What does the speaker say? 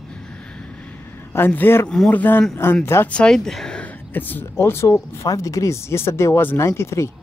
And there more than on that side, it's also 5 degrees. Yesterday was 93.